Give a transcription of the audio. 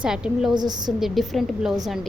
Satin blouse వస్తుంది, different blouse అండి.